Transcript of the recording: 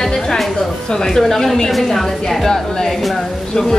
And the triangle. So like, so we're not going to curve it down as yet. That leg line. So